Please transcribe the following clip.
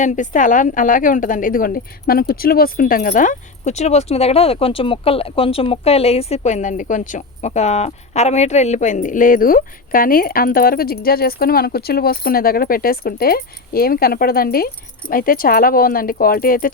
అనిపిస్తే అలాగే ఉంటుందండి. ఇదిగోండి, మనం కుచ్చులు పోసుకుంటాం కదా, కుచ్చులు పోసుకునే దగ్గర కొంచెం ముక్క లేసిపోయిందండి, కొంచెం ఒక అర మీటర్ వెళ్ళిపోయింది లేదు, కానీ అంతవరకు జిగ్జా చేసుకొని మనం కుచ్చులు పోసుకునే దగ్గర పెట్టేసుకుంటే ఏమి కనపడదండి. అయితే చాలా బాగుందండి క్వాలిటీ అయితే.